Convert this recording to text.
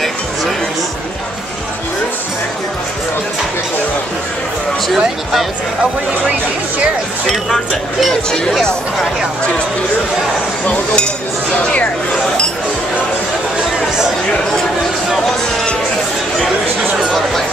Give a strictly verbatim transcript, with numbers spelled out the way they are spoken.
Cheers. Cheers in advance. Oh, what are you, what are you doing? Cheers. For your birthday. Yeah, cheers. Thank you. Cheers, Peter. Cheers.